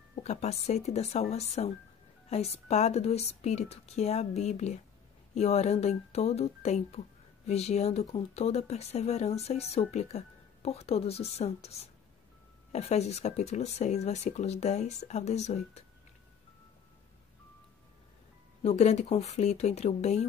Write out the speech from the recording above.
o capacete da salvação, a espada do Espírito, que é a Bíblia, e orando em todo o tempo, vigiando com toda perseverança e súplica por todos os santos. Efésios capítulo 6, versículos 10 ao 18. No grande conflito entre o bem e